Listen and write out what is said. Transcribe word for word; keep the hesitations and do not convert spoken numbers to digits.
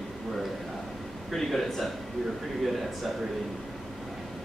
Were uh, pretty good at sep- we were pretty good at separating uh,